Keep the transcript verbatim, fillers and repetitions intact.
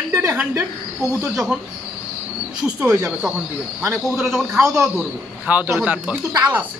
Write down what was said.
হান্ড্রেডে হান্ড্রেড কবুতর যখন সুস্থ হয়ে যাবে তখন দিবেন, মানে কবুতর যখন খাওয়া দাওয়া ধরবে, খাওয়া দাওয়া তারপর। কিন্তু টাল আছে।